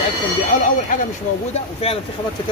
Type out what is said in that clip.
بتاعتكم دي. قالوا أول حاجة مش موجودة، وفعلا في خامات كتير.